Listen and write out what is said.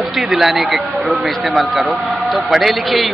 मुक्ति दिलाने के रूप में इस्तेमाल करो। तो पढ़े लिखे।